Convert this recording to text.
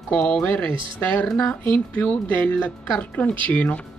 Cover esterna e in più del cartoncino.